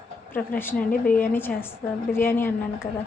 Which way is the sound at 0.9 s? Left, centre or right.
Left.